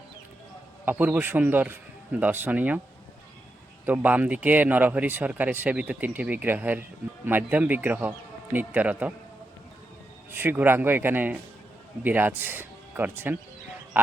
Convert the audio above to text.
অপূর্ব সুন্দর দর্শনীয়। তো বাম দিকে নরহরি সরকারের সেবিত তিনটি বিগ্রহের মাধ্যম বিগ্রহ নৃত্যরত। শ্রী গৌরাঙ্গ এখানে বিরাজ করছেন।